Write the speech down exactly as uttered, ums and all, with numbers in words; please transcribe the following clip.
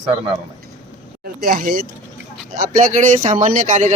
विसरणार नाही. ते आहेत आपल्याकडे सामान्य कार्यकर्ते.